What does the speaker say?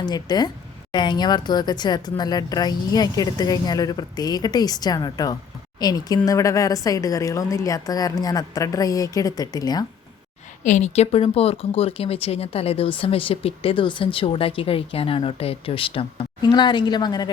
എന്നിട്ട് തേങ്ങ വറുത്തതൊക്കെ ചേർത്ത് നല്ല ഡ്രൈ ആക്കി എടുത്തു കഴിഞ്ഞാൽ ഒരു പ്രത്യേക ടേസ്റ്റാണ് കേട്ടോ. എനിക്കിന്നിവിടെ വേറെ സൈഡ് കറികളൊന്നും ഇല്ലാത്ത കാരണം ഞാൻ അത്ര ഡ്രൈ ആക്കി എടുത്തിട്ടില്ല. എനിക്കെപ്പോഴും പോർക്കും കൂർക്കയും വെച്ച് കഴിഞ്ഞാൽ തലേ ദിവസം വെച്ച് പിറ്റേ ദിവസം ചൂടാക്കി കഴിക്കാനാണ് കേട്ടോ ഏറ്റവും ഇഷ്ടം. നിങ്ങളാരെങ്കിലും അങ്ങനെ